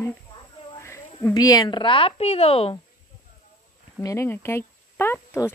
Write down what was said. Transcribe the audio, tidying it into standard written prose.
Bien rápido. Miren, aquí hay patos.